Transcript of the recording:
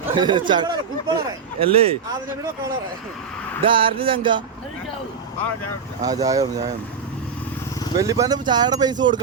അല്ലേ? ഇതാരുടെ ചങ്ക? ആ ചായ ഒന്ന്, ചായ ഒന്ന്. വല്യപ്പാന്റെ ചായയുടെ പൈസ കൊടുക്കണം.